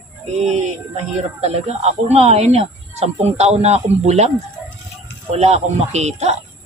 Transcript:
Eh, mahirap talaga. Ako nga, 10 taon na akong bulag. Wala akong makita.